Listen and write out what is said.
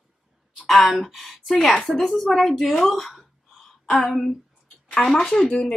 So yeah, so this is what I do. I'm actually doing